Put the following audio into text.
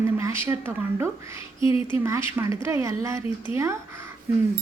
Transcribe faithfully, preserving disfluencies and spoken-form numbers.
Masher ತೊಗೊಂಡು ಈ ರೀತಿ ಮ್ಯಾಶ್ ಮಾಡಿದ್ರೆ ಎಲ್ಲ ರೀತಿಯ.